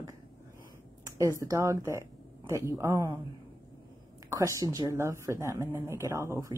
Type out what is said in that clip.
Is the dog that you own questions your love for them, and then they get all over